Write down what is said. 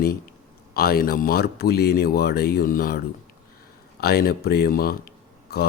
ఆయన మార్పు లేనివాడై ఉన్నాడు. ఆయన ప్రేమ.